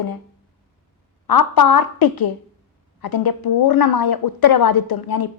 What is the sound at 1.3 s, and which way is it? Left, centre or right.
A woman's voice, left.